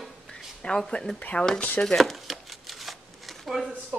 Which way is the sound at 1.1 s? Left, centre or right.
Left.